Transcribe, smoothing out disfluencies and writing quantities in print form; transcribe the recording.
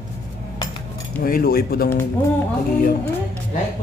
May iluoy po ang Oo, tagiya. Like.